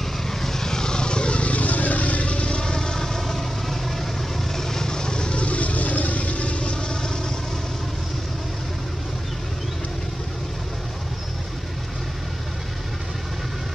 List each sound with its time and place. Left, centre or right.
0.3 s vehicle: centre; by 1.4 s left
1.4 s vehicle: left
2.2 s vehicle: left
5.4 s vehicle: left